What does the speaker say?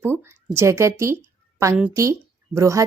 జగతి, పంక్తి, బృహ.